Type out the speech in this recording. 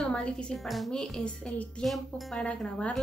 Lo más difícil para mí es el tiempo para grabar.